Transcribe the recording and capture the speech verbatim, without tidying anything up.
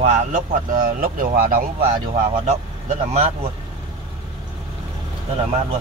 Hòa lốc hoạt lốc điều hòa đóng và điều hòa hoạt động rất là mát luôn, rất là mát luôn.